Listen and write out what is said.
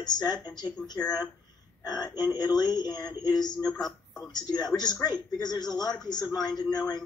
Set and taken care of in Italy, and it is no problem to do that, which is great because there's a lot of peace of mind in knowing.